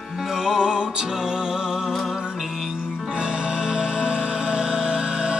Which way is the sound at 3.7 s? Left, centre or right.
Centre.